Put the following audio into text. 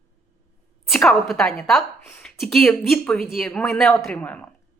Цікаве питання, так? Тільки відповіді ми не отримуємо.